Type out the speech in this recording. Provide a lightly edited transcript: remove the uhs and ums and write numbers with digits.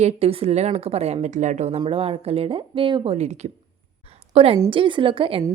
8 വിസിലിന്റെ കണക്ക് പറയാൻ പറ്റില്ല കേട്ടോ, നമ്മുടെ വാഴക്കലയുടെ വേവ് പോലെ ഇരിക്കും. ഒരു 5 വിസിലൊക്കെ.